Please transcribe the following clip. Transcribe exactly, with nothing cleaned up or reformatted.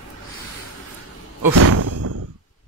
উফ।